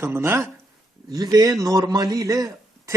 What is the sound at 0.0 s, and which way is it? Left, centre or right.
Speech, right.